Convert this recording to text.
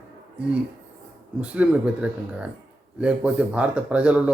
ఈ ముస్లింలకు వ్యతిరేకంగా కానీ, లేకపోతే భారత ప్రజలలో.